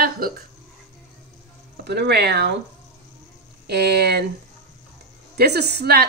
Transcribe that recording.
Hook up and around, and there's a slot.